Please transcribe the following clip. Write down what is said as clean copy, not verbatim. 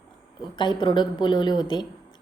काही प्रोडक्ट बोलवले होते.